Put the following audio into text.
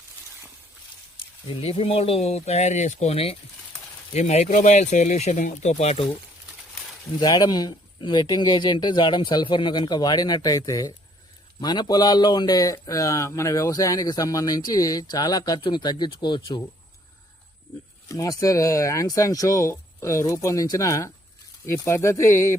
ఈ leafy mould తయారు చేసుకొని ఈ మైక్రోబయల్ సొల్యూషన్తో పాటు జాడం వెట్టింగ్ ఏజెంట్, జాడం సల్ఫర్ను కనుక వాడినట్టయితే మన పొలాల్లో ఉండే మన వ్యవసాయానికి సంబంధించి చాలా ఖర్చును తగ్గించుకోవచ్చు. మాస్టర్ యాంగ్సాంగ్ షో రూపొందించిన ఈ పద్ధతి.